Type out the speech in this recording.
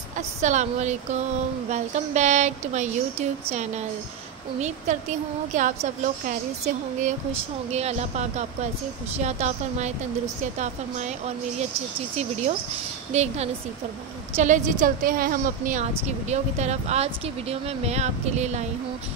अस्सलामुअलैकुम, welcome back to my YouTube channel। उम्मीद करती हूँ कि आप सब लोग खैरियत से होंगे, खुश होंगे। अल्लाह पाक आपको ऐसे खुशियाँ अता फ़रमाए, तंदुरुस्ती अता फ़रमाए और मेरी अच्छी अच्छी सी वीडियो देखना नसीब फ़रमाए। चले जी, चलते हैं हम अपनी आज की वीडियो की तरफ। आज की वीडियो में मैं आपके लिए लाई हूँ।